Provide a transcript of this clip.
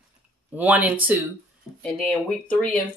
1 and 2. And then week 3 and